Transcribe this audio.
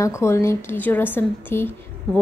खोलने की जो रस्म थी वो।